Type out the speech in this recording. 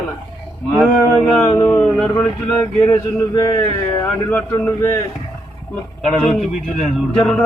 నువ్వు నడపనిచ్చులో గేరేసు నువ్వే, హ్యాండిల్ పట్టు నువ్వే. అక్కడ లొచ్చి బీట్లు నేను చూడు. జరుగుతుంది.